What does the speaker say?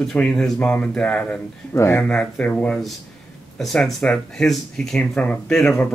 Between his mom and dad, and that there was a sense that he came from a bit of a